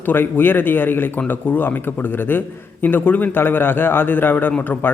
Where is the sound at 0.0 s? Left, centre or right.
Left.